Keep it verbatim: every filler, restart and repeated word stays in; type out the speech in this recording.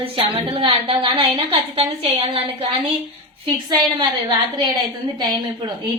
చెమటలు కాడతావు కానీ అయినా ఖచ్చితంగా చేయాలని కానీ ఫిక్స్ అయిన. మరి రాత్రి ఏడైతుంది టైం ఇప్పుడు. ఈ.